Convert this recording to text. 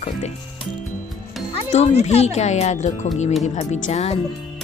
दाखवते. तुम भी क्या याद रखोगी मेरी भाभी जान.